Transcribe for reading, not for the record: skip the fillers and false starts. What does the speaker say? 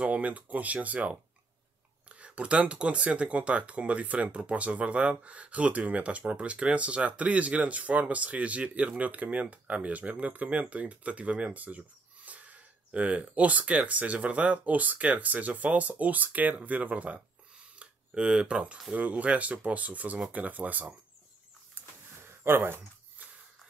Isolamento consciencial. Portanto, quando se entra em contacto com uma diferente proposta de verdade, relativamente às próprias crenças, há três grandes formas de se reagir hermeneuticamente à mesma. Hermeneuticamente, interpretativamente, seja o que for. Ou se quer que seja verdade, ou se quer que seja falsa, ou se quer ver a verdade. Pronto, o resto eu posso fazer uma pequena reflexão. Ora bem,